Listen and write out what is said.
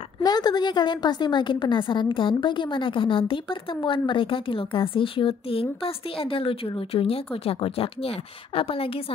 Nah, tentunya kalian pasti makin penasaran kan bagaimanakah nanti pertemuan mereka di lokasi syuting. Pasti ada lucu-lucunya, kocak-kocaknya. Apalagi